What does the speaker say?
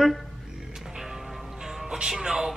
Yeah. What you know?